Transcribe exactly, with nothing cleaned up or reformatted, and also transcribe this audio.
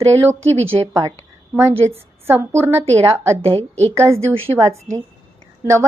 त्रैलोक्य विजय पाठ म्हणजेच संपूर्ण तेरा अध्याय एकाच दिवशी वाचणे. नव.